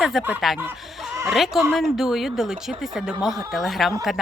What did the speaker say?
Запитання. Рекомендую долучитися до мого телеграм-каналу.